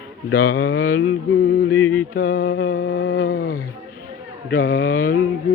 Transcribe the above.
ডালগুলি তার ডাল।